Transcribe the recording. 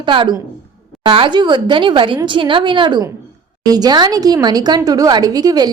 రాజు వద్దని వరించినా వినడు. నిజానికి మణికంఠుడు అడవికి.